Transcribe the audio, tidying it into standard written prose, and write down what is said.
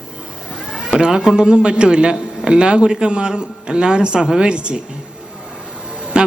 ഒരാളെ കൊണ്ടൊന്നും പറ്റില്ല. എല്ലാ ഗുരുക്കന്മാരും എല്ലാവരും സഹകരിച്ച്.